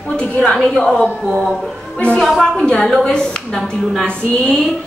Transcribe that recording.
Oh, dikirane ya apa? Wis ya apa aku njaluk wis ndang dilunasi.